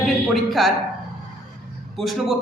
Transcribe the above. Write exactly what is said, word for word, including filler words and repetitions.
পরীক্ষার প্রশ্নপত্র।